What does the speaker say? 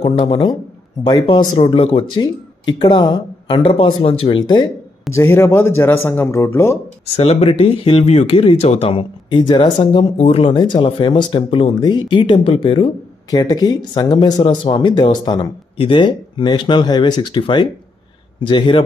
కాకుండా మనం బైపాస్ రోడ్లోకి వచ్చి ఇక్కడ అండర్ పాస్ లోంచి వెళ్తే జహీరాబాద్ ఝరాసంగం రోడ్లో సెలబ్రిటీ హిల్ వ్యూకి రీచ్ అవుతాము. ఈ ఝరాసంగం ఊర్లోనే చాలా ఫేమస్ టెంపుల్ ఉంది. ఈ టెంపుల్ పేరు కేతకి సంగమేశ్వర స్వామి దేవస్థానం. ఇదే నేషనల్ హైవే 65 జహీరాబాద్.